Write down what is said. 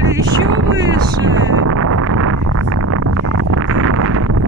Еще выше.